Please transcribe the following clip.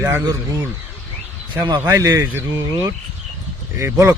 আঙ্গুর ভুল শ্যামা ফাইলে যে রুট এই বলক।